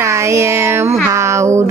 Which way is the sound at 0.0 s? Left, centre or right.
Right.